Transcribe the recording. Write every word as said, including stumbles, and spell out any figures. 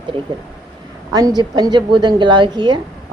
மாத்திரைகள். அஞ்சு பஞ்சபூதங்களாகிய.